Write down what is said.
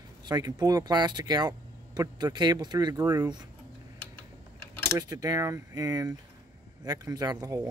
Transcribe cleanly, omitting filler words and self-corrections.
So you can pull the plastic out, put the cable through the groove, twist it down, and that comes out of the hole.